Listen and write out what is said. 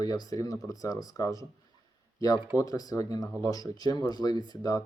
Я все рівно про це розкажу. Я вкотре сьогодні наголошую, чим важливі ці дати.